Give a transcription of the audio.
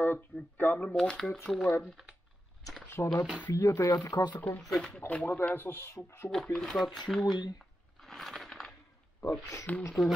Den gamle mor skal have to af dem. Så er der fire der, det koster kun 15 kroner, det er så super, super billigt. Der er 20 i. Der er 20 stykker.